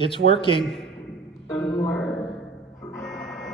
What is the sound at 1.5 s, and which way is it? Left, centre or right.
Music, centre.